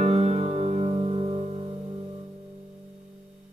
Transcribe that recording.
(no speech)